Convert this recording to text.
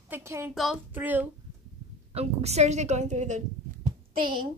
That can go through. I'm seriously going through the thing.